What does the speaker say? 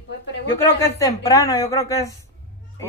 Yo creo que es temprano, yo creo que es.